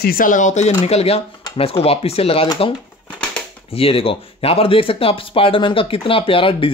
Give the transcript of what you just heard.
शीशा लगा होता है ये निकल गया, मैं इसको वापस से लगा देता हूँ। ये देखो यहाँ पर देख सकते हैं आप स्पाइडरमैन का कितना प्यारा डिजाइन।